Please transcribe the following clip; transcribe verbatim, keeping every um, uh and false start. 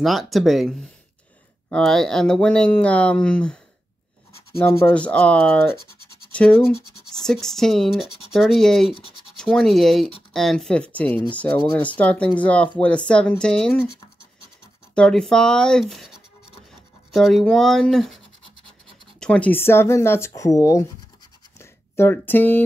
Not to be. All right, and the winning um, numbers are two, sixteen, thirty-eight, twenty-eight, and fifteen. So we're gonna start things off with a seventeen, thirty-five, thirty-one, twenty-seven, that's cruel, thirteen,